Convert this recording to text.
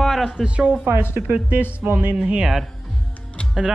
Far as the sofa is to put this one in here. And